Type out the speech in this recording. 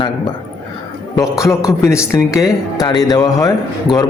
নাকবা। লক্ষ লক্ষ ফিলিস্তিনিকে তাড়িয়ে দেওয়া হয়, ঘর।